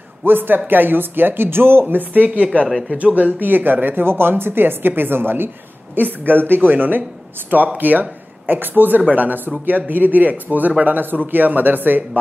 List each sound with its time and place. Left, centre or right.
0.2 s a woman's voice: right
3.3 s a woman's voice: right